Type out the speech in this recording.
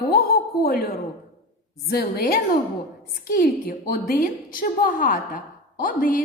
Кого кольору? Зеленого скільки? Один чи багато? Один.